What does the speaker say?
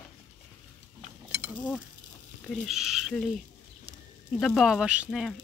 О, пришли. Добавочные.